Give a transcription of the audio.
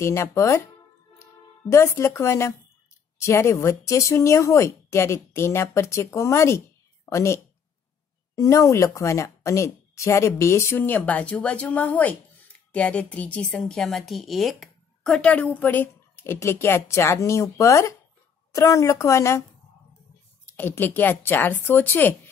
તેના પર 10 લખવાના. જ્યારે વચ્ચે શૂન્ય હોય ત્યારે તેના પર ચેકો મારી અને 9 લખવાના અને જ્યારે બે શૂન્ય બાજુ બાજુમાં હોય ત્યારે ત્રીજી સંખ્યામાંથી એક ઘટાડવું પડે, એટલે કે આ 4ની ઉપર 3 લખવાના. એટલે કે આ 400 છે.